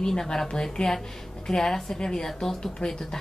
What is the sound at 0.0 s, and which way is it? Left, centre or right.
A woman's voice, centre.